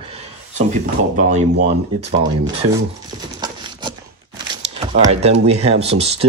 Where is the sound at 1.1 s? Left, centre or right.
Right.